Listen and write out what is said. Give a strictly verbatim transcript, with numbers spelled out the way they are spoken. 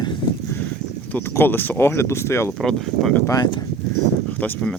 Тут колесо огляду стояло, правда, пам'ятаєте? Хтось пам'ятає.